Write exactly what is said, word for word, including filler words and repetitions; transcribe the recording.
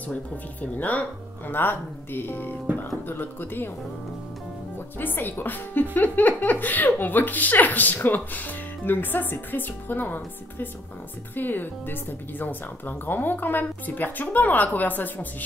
Sur les profils féminins, on a des... Ben, de l'autre côté, on voit qu'il essaye, quoi. On voit qu'il cherche, quoi. Donc ça, c'est très surprenant, hein. C'est très surprenant, c'est très déstabilisant, c'est un peu un grand mot quand même. C'est perturbant dans la conversation, c'est